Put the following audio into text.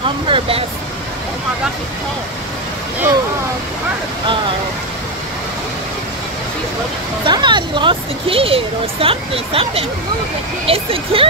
I'm her best. Oh my gosh, she's tall. And her. She's really tall. Somebody lost a kid or something. Something. It's security.